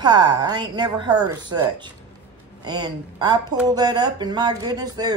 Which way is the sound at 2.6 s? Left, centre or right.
Centre.